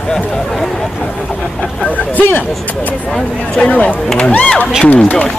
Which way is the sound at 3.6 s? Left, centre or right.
Left.